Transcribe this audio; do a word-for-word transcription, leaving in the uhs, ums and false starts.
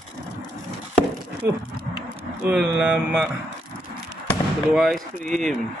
Uh, alamak. Keluar aiskrim.